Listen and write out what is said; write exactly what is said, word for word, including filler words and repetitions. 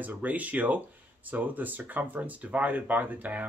Is a ratio, so the circumference divided by the diameter.